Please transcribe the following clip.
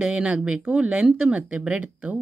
ಏನಾಗಬೇಕು? ಲೆಂತ್ ಮತ್ತು ಬ್ರೆಡ್ತು.